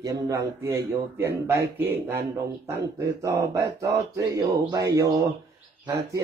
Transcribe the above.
Jiem luangh dieh youz bienv mbaix geh ngaanc longc dangv zueiz zorc mbaix zorc zueiz youz mbaix youz. Haaix